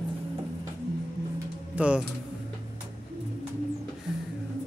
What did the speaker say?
Todo.